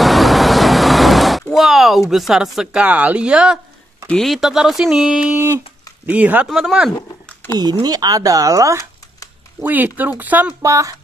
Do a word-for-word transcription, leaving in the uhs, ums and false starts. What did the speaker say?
Wow, besar sekali ya. Kita taruh sini. Lihat teman-teman, ini adalah, wih, truk sampah.